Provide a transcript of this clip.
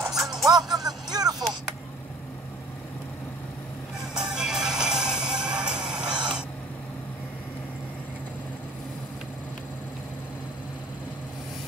And welcome to beautiful.